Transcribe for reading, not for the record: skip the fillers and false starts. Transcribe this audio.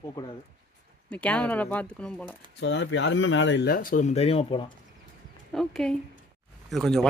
போகக்கூடாது. இந்த கேமராவில் பார்த்துக்கணும் போல். ஸோ அதனால் இப்போ யாருமே மேலே இல்லை. ஸோ நம்ம தைரியமாக போகலாம். ஓகே. இது கொஞ்சம்.